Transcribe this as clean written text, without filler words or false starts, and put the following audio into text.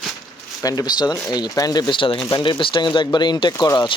প্যান্টের পিসটা দেন, এই যে প্যান্টের পিসটা দেখেন, প্যান্টের পিসটা কিন্তু একবারে ইনটেক করা আছে।